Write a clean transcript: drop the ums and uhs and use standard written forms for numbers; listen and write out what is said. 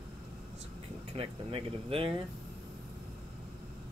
So we can connect the negative there.